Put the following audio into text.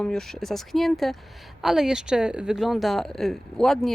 Już zaschnięte, ale jeszcze wygląda ładnie.